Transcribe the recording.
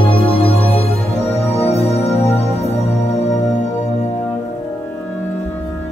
(no speech)